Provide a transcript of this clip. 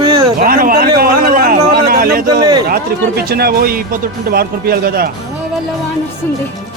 వాన వాన కావాలి కదా, వాన లేదు. రాత్రి కురిపించినావు, ఈ పొద్దుంటే వాన కురిపియాలి కదా. వల్ల వాన వస్తుంది.